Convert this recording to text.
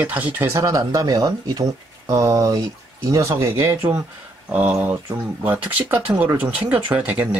다시 되살아난다면 이 녀석에게 좀 뭐야, 특식 같은 거를 좀 챙겨줘야 되겠네요.